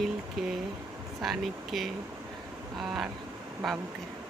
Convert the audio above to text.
নীলকে, সানিককে আর বাবুকে।